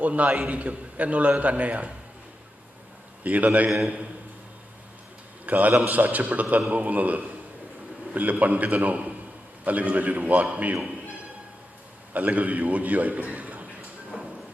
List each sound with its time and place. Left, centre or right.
0.0 s a man's voice: right
0.3 s a man's voice: centre
0.5 s a man's voice: right
3.2 s a man's voice: right
5.5 s a man's voice: right
12.1 s a man's voice: right